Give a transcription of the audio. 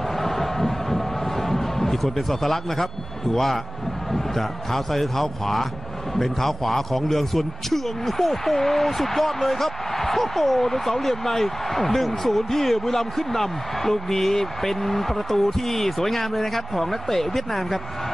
อีกคนเป็นศศลักษณ์นะครับถือว่า จะเท้าซ้ายหรือเท้าขวาเป็นเท้าขวาของเรืองส่วนเชืองโอ้โหสุดยอดเลยครับโอ้โหโดนเสาเหลี่ยมใน 1-0 ที่บุรีรัมย์ขึ้นนำ ลูกนี้เป็นประตูที่สวยงามเลยนะครับของนักเตะเวียดนามครับ